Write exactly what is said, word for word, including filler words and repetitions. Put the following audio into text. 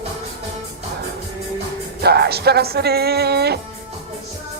자, 십자가 쓰리.